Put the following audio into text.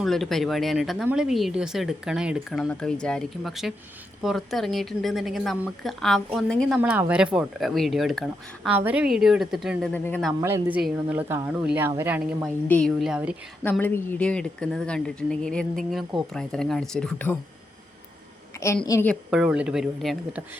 ഉള്ളൊരു പരിപാടിയാണ് കേട്ടോ. നമ്മൾ വീഡിയോസ് എടുക്കണം എടുക്കണം എന്നൊക്കെ വിചാരിക്കും. പക്ഷേ പുറത്തിറങ്ങിയിട്ടുണ്ടെന്നുണ്ടെങ്കിൽ നമുക്ക് ഒന്നെങ്കിൽ നമ്മൾ അവരെ വീഡിയോ എടുക്കണം. അവരെ വീഡിയോ എടുത്തിട്ടുണ്ടെന്നുണ്ടെങ്കിൽ നമ്മളെന്ത് ചെയ്യണമെന്നുള്ളത് കാണൂല. അവരാണെങ്കിൽ മൈൻഡ് ചെയ്യൂല. അവർ നമ്മൾ വീഡിയോ എടുക്കുന്നത് കണ്ടിട്ടുണ്ടെങ്കിൽ എന്തെങ്കിലും കോപ്രായത്തരം കാണിച്ചു തരും കേട്ടോ. എനിക്ക് എപ്പോഴും ഉള്ളൊരു പരിപാടിയാണ് കേട്ടോ.